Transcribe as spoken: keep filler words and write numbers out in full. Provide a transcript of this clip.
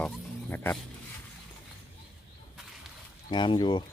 อกนะครับ งามอยู่